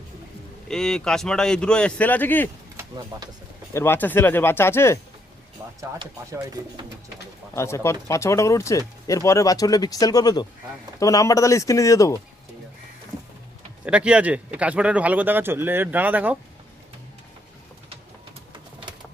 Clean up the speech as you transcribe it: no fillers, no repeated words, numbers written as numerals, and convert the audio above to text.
এই কাশমাটা, এই দুটো সেল আছে কি? না, বাচ্চা সেল। এর বাচ্চা সেল আছে? বাচ্চা আছে? বাচ্চা আছে, পাশে বাড়ি দিয়ে উঠছে ভালো। আচ্ছা, কত 5-6 ঘন্টা করে উঠছে। এরপরে বাচ্চা উঠলে সেল করবে তো? হ্যাঁ। তোমার নাম্বারটা তাহলে স্ক্রিনে দিয়ে দেবো। ঠিক আছে। এটা কি আছে? এই কাশমাটা একটু ভালো করে দেখাচ্ছ, এর ডানা দেখাও।